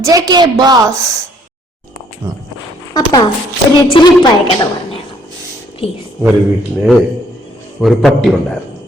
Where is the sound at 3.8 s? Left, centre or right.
Left.